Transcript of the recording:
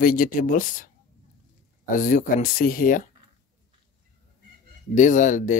Vegetables, as you can see here, these are the